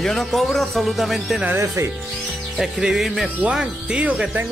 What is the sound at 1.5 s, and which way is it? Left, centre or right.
Speech, right.